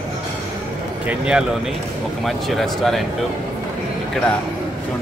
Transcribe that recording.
కెన్యాలోని ఒక మంచి రెస్టారెంట్ ఇక్కడ.